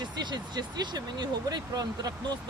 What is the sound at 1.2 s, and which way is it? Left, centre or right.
Speech, right.